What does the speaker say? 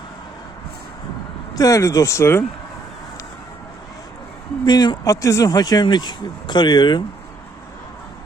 Değerli dostlarım, benim atletizm hakemlik kariyerim.